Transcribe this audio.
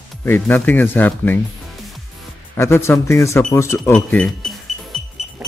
Wait, nothing is happening. I thought something is supposed to... Okay.